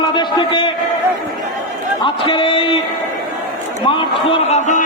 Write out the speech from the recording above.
বাংলাদেশ থেকে আজকের এই মার্চ ফর Gaza.